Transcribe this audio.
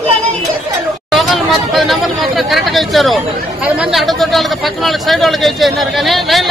టోకన్లు మాత్రం 10 నెంబర్లు మాత్రం కరెక్ట్ గా ఇచ్చారు. 10 మంది అడ్డదొడ్డాలకి పక్కన వాళ్ళకి సైడ్ వాళ్ళకి ఇచ్చేసినారు. కానీ లైన్.